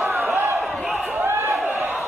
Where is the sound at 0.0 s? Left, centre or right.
Centre.